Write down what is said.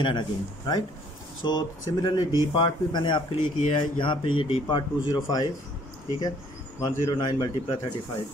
And again, right. So similarly D part भी मैंने आपके लिए किया है। यहाँ पे ये डी पार्ट 205, ठीक है, 109 मल्टीप्लाई 35।